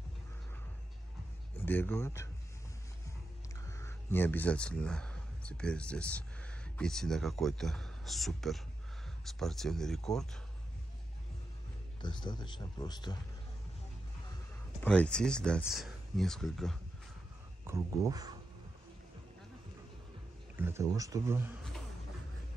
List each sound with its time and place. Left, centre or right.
1.6 s speech: centre
3.6 s speech: centre
12.0 s speech: centre
14.8 s speech: centre
17.6 s speech: centre
20.5 s speech: centre